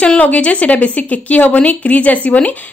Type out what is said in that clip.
ଲଗେଇଛେ, ସେଇଟା ବେଶୀ କେକି ହେବନି, କ୍ରିଜ୍ ଆସିବନି।